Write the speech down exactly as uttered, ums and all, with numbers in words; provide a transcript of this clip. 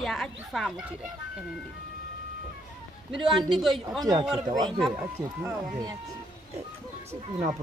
Ya accu famutire enen ɗiɗi. Miɗo andi goy onon worɓe ɓe. Acce. Awa, mi acci. Sikuna.